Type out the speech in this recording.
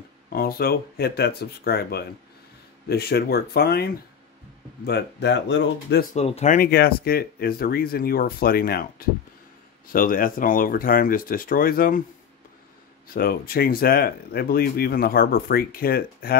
Also, hit that subscribe button. This should work fine, but this little tiny gasket is the reason you are flooding out. So the ethanol over time just destroys them. So change that. I believe even the Harbor Freight kit has.